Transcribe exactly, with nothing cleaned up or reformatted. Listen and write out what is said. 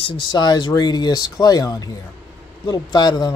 Decent size radius clay on here. A little fatter than